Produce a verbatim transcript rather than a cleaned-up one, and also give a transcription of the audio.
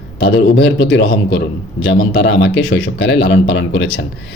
তাদের উভয়ের প্রতি রহম করুন, যেমন তারা আমাকে শৈশবকালে লালন পালন করেছেন।